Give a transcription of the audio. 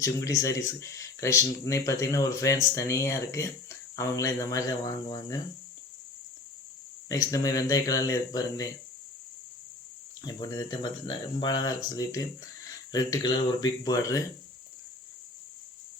சுங்குடி சாரீஸ் கலெக்ஷனுக்குன்னே பார்த்தீங்கன்னா ஒரு ஃபேன்ஸ் தனியாக இருக்குது. அவங்களாம் இந்த மாதிரி தான் வாங்குவாங்க. நெக்ஸ்ட் நம்ம வெந்தய கலரில் இருக்கு பாருங்களேன். என் பொண்ணு இதை பார்த்துட்டு ரொம்ப அழகாக இருக்குது சொல்லிட்டு ரெட்டு கலர் ஒரு பிக் பார்ட்ரு.